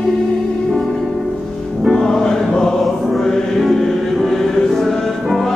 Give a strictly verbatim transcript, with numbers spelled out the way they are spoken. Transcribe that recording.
I'm afraid it isn't.